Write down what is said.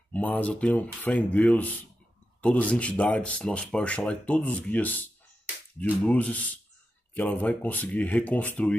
Mas eu tenho fé em Deus, todas as entidades, nosso Pai Oxalá e todos os guias de luzes, que ela vai conseguir reconstruir.